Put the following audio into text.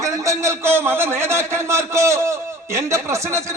ഗ്രന്ഥങ്ങൾക്കോ മത നേതാക്കന്മാർക്കോ എന്റെ പ്രശ്നത്തിന്.